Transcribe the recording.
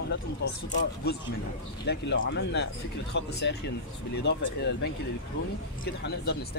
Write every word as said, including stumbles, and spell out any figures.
المتوسطة جزء منهم، لكن لو عملنا فكرة خط ساخن بالإضافة إلى البنك الإلكتروني كده هنقدر نستهدف.